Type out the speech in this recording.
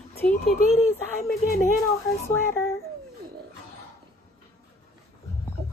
Titi Didi Simon getting hit on her sweater.